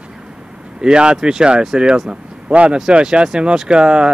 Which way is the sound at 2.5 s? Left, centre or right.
Right.